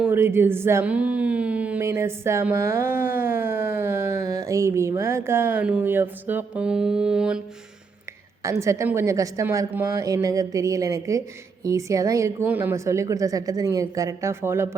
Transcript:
ரிஜ்ஸம் minus ஸமாஇ பிமா கானூ யஃப்சுகூன். அந்த சட்டம் கொஞ்சம் கஷ்டமாக இருக்குமா என்னங்க தெரியலை எனக்கு. ஈஸியாக தான் இருக்கும். நம்ம சொல்லிக் கொடுத்த சட்டத்தை நீங்கள் கரெக்டாக ஃபாலோ.